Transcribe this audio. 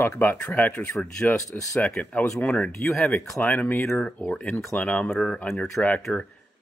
Talk about tractors for just a second. I was wondering, do you have a clinometer or inclinometer on your tractor?